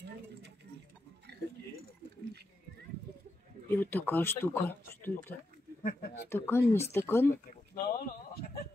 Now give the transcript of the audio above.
И вот такая штука. Что это? Стакан, не стакан.